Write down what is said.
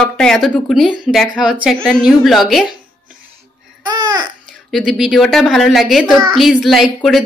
ব্লগটা এতটুকুনি, দেখা হচ্ছে একটা নিউ ব্লগে। যদি ভিডিওটা ভালো লাগে তো প্লিজ লাইক করে।